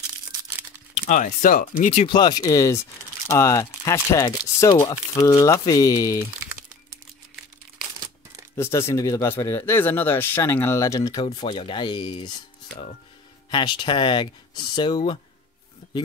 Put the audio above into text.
Alright, so Mewtwo plush is hashtag so fluffy. This does seem to be the best way to do it. There's another Shining Legend code for you guys. So, hashtag so. You